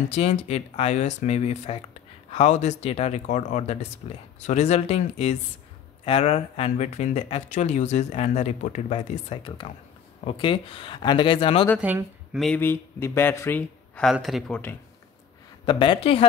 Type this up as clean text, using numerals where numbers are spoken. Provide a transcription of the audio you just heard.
Change it iOS may be affect how this data record or the display. So resulting is error and between the actual uses and the reported by the cycle count. Okay, and guys, another thing may be the battery health reporting. The battery health